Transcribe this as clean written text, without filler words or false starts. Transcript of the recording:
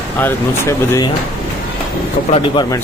આ રીતનું છે બધું અહીંયા કપડા ડિપાર્ટમેન્ટ.